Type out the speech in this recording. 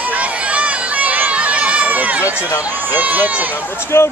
Oh, they're blitzing them. They're blitzing them. Let's go.